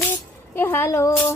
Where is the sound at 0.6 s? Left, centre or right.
Left.